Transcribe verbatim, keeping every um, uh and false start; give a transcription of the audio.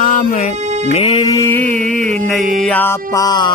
मेरी नैया पार।